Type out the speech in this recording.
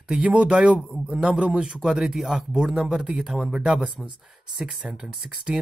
تہٕ یِمو دۄیو نمبرو منٛز چھُ قۄدرتی اکھ بوٚڑ نمبر تہٕ یہِ تھاوَن بہٕ ڈبس منٛز، 616۔